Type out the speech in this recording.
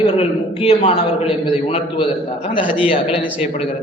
இவர்கள் முக்கியமானவர்கள் என்பதை உணர்த்துவதற்காக அந்த ஹதியாக்கள் என்ன செய்யப்படுகிறது?